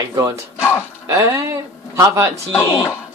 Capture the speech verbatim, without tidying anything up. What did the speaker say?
My god. Uh, have at ye.